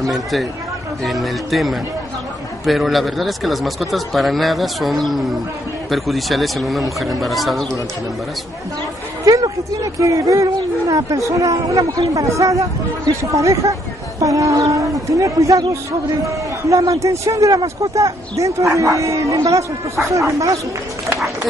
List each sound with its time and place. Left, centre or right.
0.1 s speech: centre
9.2 s speech: right